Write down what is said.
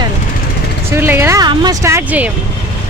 చూడలే కదా అమ్మ, స్టార్ట్ చేయం.